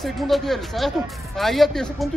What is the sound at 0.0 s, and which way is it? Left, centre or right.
Speech, centre.